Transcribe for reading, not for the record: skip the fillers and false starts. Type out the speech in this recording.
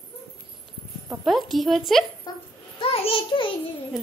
পাপা কি হয়েছে?